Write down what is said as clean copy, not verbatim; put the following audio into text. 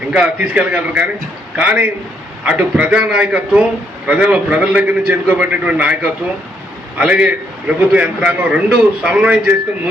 ఇంకా తీసుకెళ్ళగలరు. కానీ అటు ప్రజా నాయకత్వం, ప్రజల దగ్గర నుంచి ఎన్నుకోబడినటువంటి నాయకత్వం, అలాగే ప్రభుత్వ యంత్రాంగం రెండు సమన్వయం చేసుకుని.